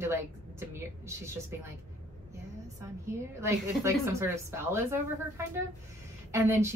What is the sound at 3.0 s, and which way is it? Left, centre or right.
Speech, centre.